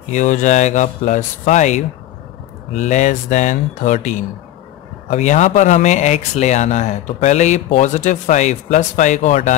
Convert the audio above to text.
ये हो जाएगा +5 लेस देन 13। अब यहाँ पर हमें x ले आना है, तो पहले ये पॉजिटिव 5 प्लस 5 को हटाने।